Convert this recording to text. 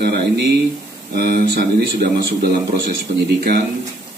Perkara ini saat ini sudah masuk dalam proses penyidikan.